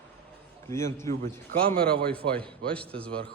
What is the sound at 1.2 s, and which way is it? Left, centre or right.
Speech, right.